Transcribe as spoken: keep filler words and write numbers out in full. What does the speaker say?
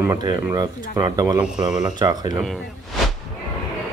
মাঠে আমরা কিছুক্ষণ আড্ডা মারলাম, খোলামেলা চা খাইলাম।